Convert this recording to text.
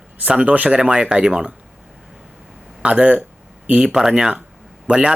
സന്തോഷകരമായ കാര്യമാണ്. അത് ഈ പറഞ്ഞ വല്ലാത്ത.